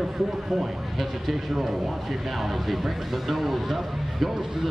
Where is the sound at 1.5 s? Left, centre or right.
Centre.